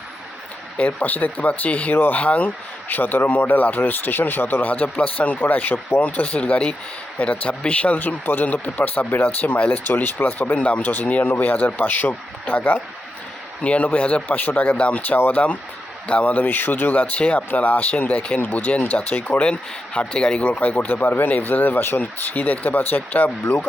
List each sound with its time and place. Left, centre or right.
0.8 s speech: left
2.2 s speech: left
2.9 s speech: left
11.2 s speech: left
20.9 s speech: left